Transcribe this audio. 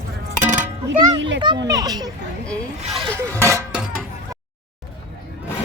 ఇటు నీళ్ళు ఎక్కువ ఉన్నాయి.